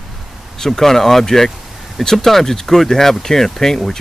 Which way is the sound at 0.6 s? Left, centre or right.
Centre.